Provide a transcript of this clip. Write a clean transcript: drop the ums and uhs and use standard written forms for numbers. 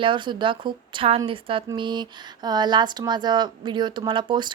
सुद्धा खूप छान दिसतात. मी लास्ट माझा व्हिडिओ तुम्हाला पोस्ट.